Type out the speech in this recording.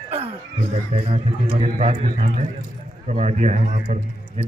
Fielder तैनात है गेंदबाज के सामने करवा दिया है वहां पर।